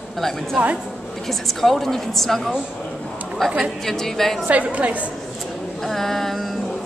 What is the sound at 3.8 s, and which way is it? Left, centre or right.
Speech, centre.